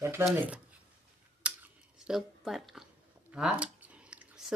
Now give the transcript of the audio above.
ఎట్లుంది? సూపర్. ఆ?